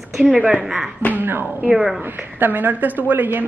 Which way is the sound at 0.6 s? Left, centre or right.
Centre.